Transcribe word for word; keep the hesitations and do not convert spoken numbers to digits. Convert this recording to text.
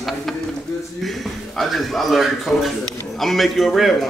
I just, I love the culture. I'm gonna make you a red one.